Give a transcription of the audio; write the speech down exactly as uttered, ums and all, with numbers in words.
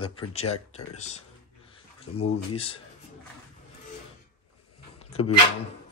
The projectors for the movies. Could be wrong.